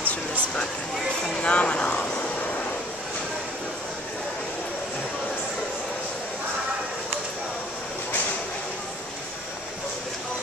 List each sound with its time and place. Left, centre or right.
1.4 s speech: left
2.0 s vehicle: left